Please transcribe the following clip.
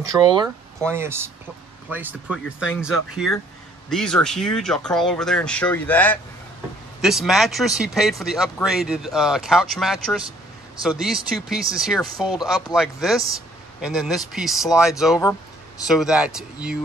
Controller, plenty of place to put your things up here. These are huge. I'll crawl over there and show you that. This mattress, he paid for the upgraded couch mattress. So these two pieces here fold up like this, and then this piece slides over so that you